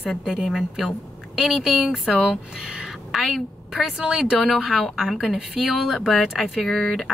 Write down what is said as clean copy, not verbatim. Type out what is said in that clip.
Said they didn't even feel anything. So I personally don't know how I'm gonna feel, but I figured